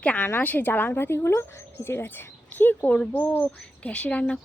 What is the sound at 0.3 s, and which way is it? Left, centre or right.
Speech, left.